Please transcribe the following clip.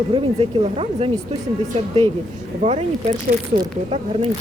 Гривень за кілограм замість 179. Варені першого сорту. Отак гарненько.